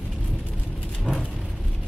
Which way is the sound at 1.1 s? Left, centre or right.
Right.